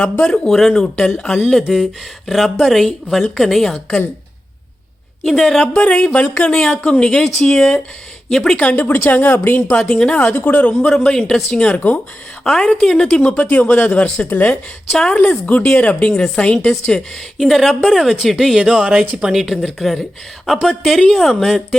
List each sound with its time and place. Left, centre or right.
0.0 s a man's voice: centre
0.4 s a man's voice: centre
1.5 s speech: centre
5.2 s speech: centre
5.5 s a man's voice: centre
8.5 s a woman's voice: left
9.6 s a man's voice: centre
15.1 s a man's voice: centre
15.4 s a man's voice: left
17.3 s speech: centre
18.8 s speech: centre
19.1 s speech: centre